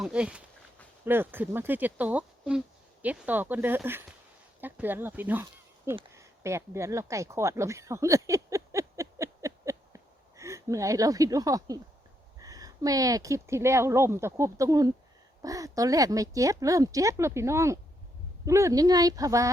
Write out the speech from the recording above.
เอ้ย เลิกขึ้นมันคือจะตกเก็บต่อกันเด้อ จักเดือนแล้วพี่น้อง 8 เดือนเราใกล้คลอดแล้วพี่น้องเอ้ย เหนื่อยแล้วพี่น้อง แม่คลิปที่แล้วล่มตะคุบตรงนู้นป้าตอนแรกไม่เจ็บ เริ่มเจ็บแล้วพี่น้อง เริ่มยังไงภาวะ